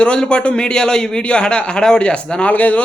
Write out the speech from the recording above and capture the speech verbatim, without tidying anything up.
రోజుల పాటు మీడియాలో ఈ వీడియో హడా హడావుడి చేస్తుంది. నాలుగైదు.